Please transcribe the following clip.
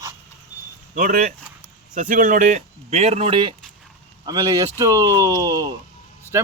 ನೋಡ್ರಿ, ಸಸಿಗಳು ನೋಡಿ, ಬೇರ್ ನೋಡಿ, ಆಮೇಲೆ ಎಷ್ಟು ಸ್ಟೆಮ್.